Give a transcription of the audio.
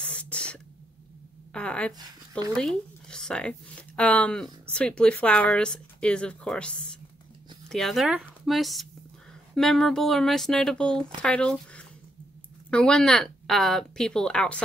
I believe so. Sweet Blue Flowers is, of course, the other most memorable or most notable title, or one that people outside